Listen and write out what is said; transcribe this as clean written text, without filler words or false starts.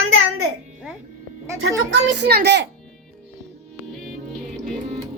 안 돼, 안 돼. 왜? 자, 조금 있으면 돼.